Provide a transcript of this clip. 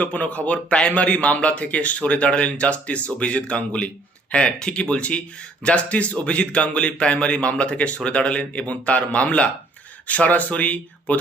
গুরুত্বপূর্ণ খবর, প্রাইমারি মামলা থেকে সরে দাঁড়ালেন জাস্টিস অভিজিৎ গাঙ্গুলি। হ্যাঁ, ঠিকই বলছি, জাস্টিস অভিজিৎ গাঙ্গুলি প্রাইমারি মামলা থেকে সরে দাঁড়ালেন এবং তার মামলা সরাসরি।